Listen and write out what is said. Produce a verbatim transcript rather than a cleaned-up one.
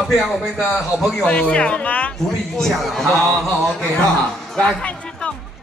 变我们的好朋友福利一下了，好不好？好，OK 哈，来。